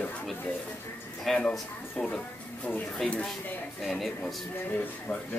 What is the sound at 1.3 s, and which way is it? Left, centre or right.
Speech, centre.